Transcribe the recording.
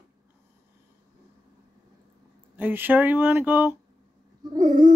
Are you sure you want to go?